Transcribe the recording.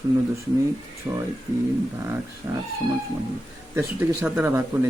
0.63 ভাগ 7 সমান সমান হলো 63কে 7 দ্বারা ভাগ করলে।